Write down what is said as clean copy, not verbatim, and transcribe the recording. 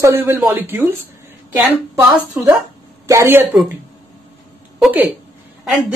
Soluble molecules can pass through the carrier protein. Okay, and